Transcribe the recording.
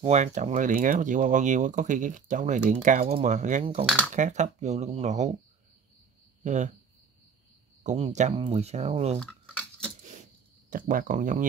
Quan trọng là điện áp nó chịu qua bao nhiêu, có khi cái chỗ này điện cao quá mà gắn con khác thấp vô nó cũng nổ. Cũng 116 luôn. Chắc ba con giống nhau.